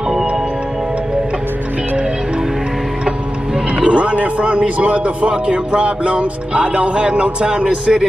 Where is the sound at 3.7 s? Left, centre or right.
Right.